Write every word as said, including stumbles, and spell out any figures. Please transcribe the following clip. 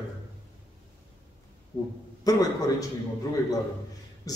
U prvoj Korinćanima, u drugoj glavi.